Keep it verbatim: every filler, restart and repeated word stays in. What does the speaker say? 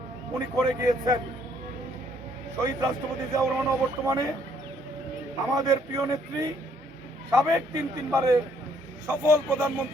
উনি করে গিয়েছেন। শহীদ রাষ্ট্রপতি জিয়াউর রহমান বর্তমানে আমাদের প্রিয় নেত্রী, সাবেক তিন তিনবারের সফল প্রধানমন্ত্রী।